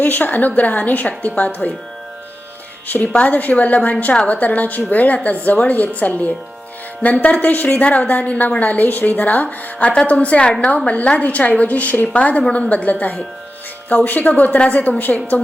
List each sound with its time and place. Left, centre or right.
0.0 s a woman's voice: left
2.8 s a woman's voice: left